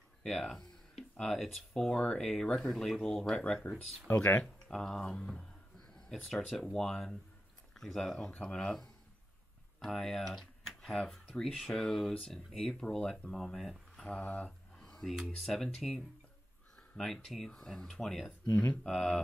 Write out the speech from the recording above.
Yeah. It's for a record label, Rhett Records. Okay. It starts at 1. Is that one coming up? I have 3 shows in April at the moment. The 17th, 19th, and 20th. Mm-hmm.